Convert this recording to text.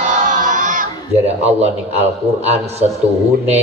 Jadi Allah ning Al-Qur'an setuhune.